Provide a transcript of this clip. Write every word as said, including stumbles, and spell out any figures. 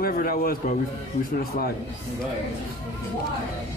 Whoever that was, bro, we, we finna slide.